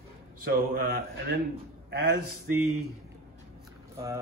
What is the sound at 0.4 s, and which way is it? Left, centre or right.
Speech, right.